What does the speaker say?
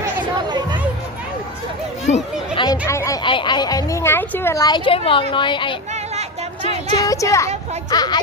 ไอ้นี่ไงชื่ออะไรช่วยบอกหน่อยไอ ได้ละจำได้ ชื่อ อ่ะ